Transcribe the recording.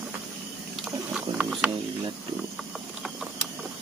সকলো যে এইবিলাকতো।